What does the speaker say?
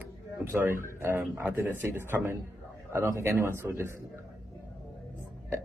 I'm sorry, I didn't see this coming. I don't think anyone saw this.